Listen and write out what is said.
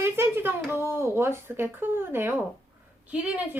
1cm 정도 오아시스가 크네요. 길이는 지금